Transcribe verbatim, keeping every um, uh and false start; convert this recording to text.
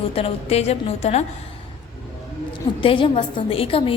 నూతన ఉత్తేజం నూతన ఉత్తేజం వస్తుంది. ఇక మీ.